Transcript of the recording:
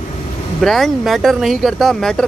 Brand matter नहीं करता, matter.